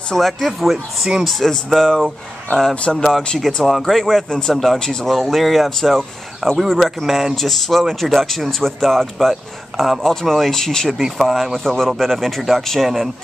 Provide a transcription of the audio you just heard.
Selective. It seems as though some dogs she gets along great with and some dogs she's a little leery of, so we would recommend just slow introductions with dogs, but ultimately she should be fine with a little bit of introduction and